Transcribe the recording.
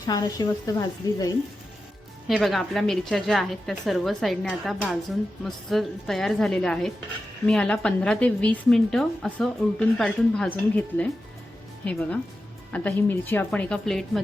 छान अशी मस्त भाजली जाईल. हे बघा, आपल्या मिरच्या ज्या आहेत त्या सर्व साईडने आता भाजून मस्त तयार झालेल्या आहेत. मी याला 15 ते 20 मिनटं असं उलटून पालटून भाजून घेतलं आहे. हे बघा, आता ही मिरची आपण एका प्लेटमध्ये.